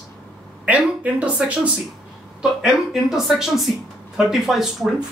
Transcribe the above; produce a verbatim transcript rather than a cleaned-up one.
M intersection C. तो M intersection C thirty five student.